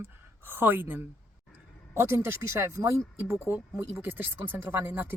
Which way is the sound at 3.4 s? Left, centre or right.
Right.